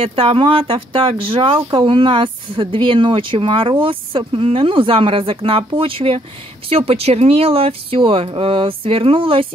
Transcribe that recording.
Томатов так жалко, у нас две ночи мороз, ну, заморозок на почве, все почернело, все свернулось.